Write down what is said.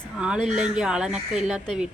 ആളില്ലെങ്കിൽ ആളനക്കം ഇല്ലാത്ത വീട്ടിൽ.